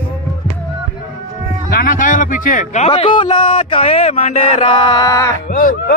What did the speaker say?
गाना गाए वाला पीछे। बकुला काहे मंडेरा।